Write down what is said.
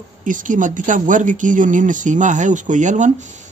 इसकी मध्यिका वर्ग की जो निम्न सीमा है उसको L1।